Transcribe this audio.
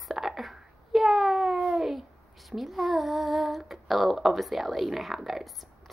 So, yay! Wish me luck. Oh, obviously I'll let you know how it goes.